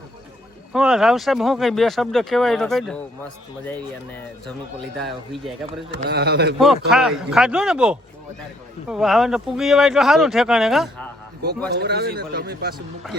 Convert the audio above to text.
હું રાવ સાહેબ, હું કઈ બે શબ્દ કહેવાય તો કહી દે. બહુ મસ્ત મજા આવી અને જમી પણ લીધા, હુઈ જાય કા પરેશભાઈ? હું ખાધું ને બહુ હવે તો પૂગી જવાય તો સારું ઠેકાણે કા. હા. કોક ખવડાવે ને તમે પાછું મૂકી.